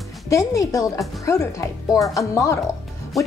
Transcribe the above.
Then they build a prototype or a model, which